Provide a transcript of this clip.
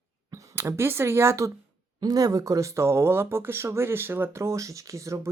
Бісер я тут не використовувала, поки що вирішила трошечки зробити.